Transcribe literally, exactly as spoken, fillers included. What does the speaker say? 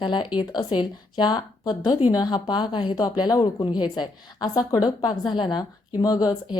येत असेल ह्या पद्धतीनं हा पाक आहे तो आपल्याला ओळखून घ्यायचा आहे. असा कडक पाक झाला ना की मगच.